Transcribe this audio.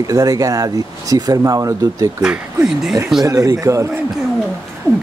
Da Recanati si fermavano tutte qui. Quindi me lo ricordo. Veramente un